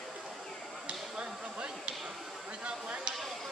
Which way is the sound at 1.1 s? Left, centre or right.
Right.